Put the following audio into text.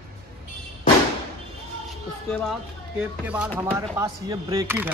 उसके बाद केप के बाद हमारे पास ये ब्रेकेट है।